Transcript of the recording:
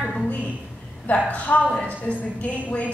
Believe that college is the gateway.